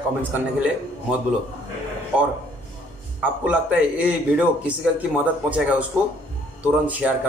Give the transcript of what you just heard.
Comments करने के लिए मत भूलो। और आपको लगता है ये वीडियो किसी का की मदद पहुंचेगा, उसको तुरंत शेयर कर।